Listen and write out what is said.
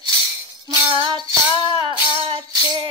माता अच्छे।